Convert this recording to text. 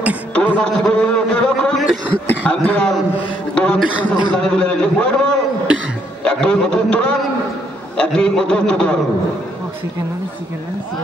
পুরো কাজটি করলেন উইকেটরক্ষক। আম্পায়ার জানিয়ে দিলেন একটি ওয়াইড বল, একটি অতিরিক্ত রান, একটি অতিরিক্ত বল।